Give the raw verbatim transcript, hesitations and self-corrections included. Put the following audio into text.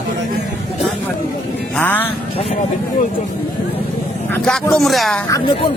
হ্যাঁ, কাক তোমরা? আপনি কোন?